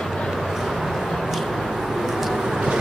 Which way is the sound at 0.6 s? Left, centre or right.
Centre.